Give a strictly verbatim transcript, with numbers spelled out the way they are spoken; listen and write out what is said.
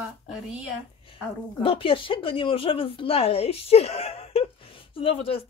Rie Aruga. Bo pierwszego nie możemy znaleźć. Znowu to jest.